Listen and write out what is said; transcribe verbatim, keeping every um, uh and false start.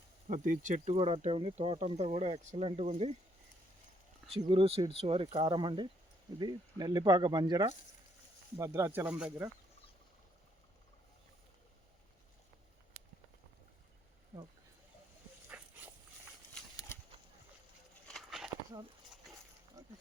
ప్రతి చెట్టు కూడా అట్టే ఉంది. తోట అంతా కూడా ఎక్సలెంట్గా ఉంది. చిగురు సీడ్స్ వారి కారం అండి ఇది. నెల్లిపాక బంజర, భద్రాచలం దగ్గర. ఓకే. చాలు.